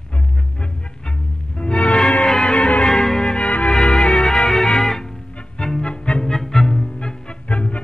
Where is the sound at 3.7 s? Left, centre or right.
Centre.